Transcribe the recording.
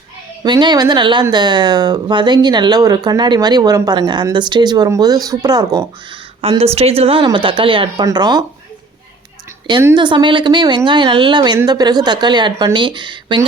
வெங்காயம் வந்து நல்லா அந்த வதங்கி நல்லா ஒரு கண்ணாடி மாதிரி வரும் பாருங்கள். அந்த ஸ்டேஜ் வரும்போது சூப்பராக இருக்கும். அந்த ஸ்டேஜில் தான் நம்ம தக்காளி ஆட் பண்ணுறோம். எந்த சமையலுக்குமே வெங்காயம் நல்லா வெந்த பிறகு தக்காளி ஆட் பண்ணி வெங்காயம்.